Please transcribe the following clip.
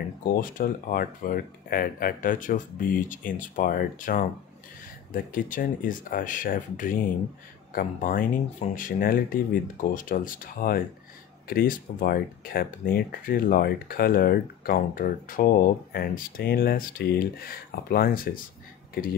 And coastal artwork add a touch of beach-inspired charm. The kitchen is a chef dream, combining functionality with coastal style. Crisp white cabinetry, light colored countertop, and stainless steel appliances create.